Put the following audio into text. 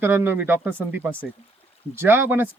मित्रांनो, मी डॉक्टर संदीप असे. ज्या वनस्पती.